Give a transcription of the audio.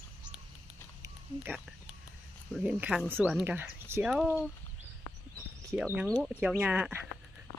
กะ บริเวณข้างสวนกะเขียว เขียวหยังบุ เขียวหญ้า